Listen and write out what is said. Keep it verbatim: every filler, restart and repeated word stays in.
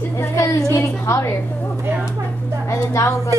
It's because it's getting hotter. Yeah. And then now we're going.